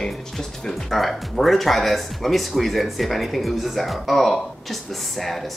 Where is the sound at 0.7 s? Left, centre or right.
Centre.